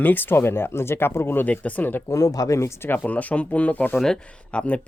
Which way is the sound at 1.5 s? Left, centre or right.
Left.